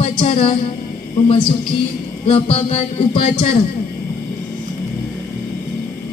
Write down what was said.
Upacara memasuki lapangan upacara.